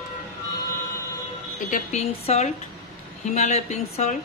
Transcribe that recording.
এটা pink salt, Himalaya pink salt.